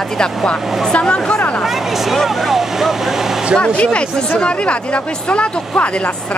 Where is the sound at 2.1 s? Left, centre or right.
Centre.